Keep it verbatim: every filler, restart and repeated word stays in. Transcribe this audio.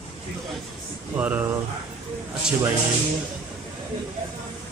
और अच्छे भाई हैं।